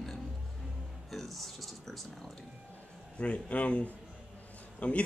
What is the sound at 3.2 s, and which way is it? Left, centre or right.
Speech, left.